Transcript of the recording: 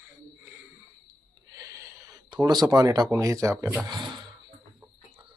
थोडंसं पाणी टाकून घ्यायचं आहे आपल्याला.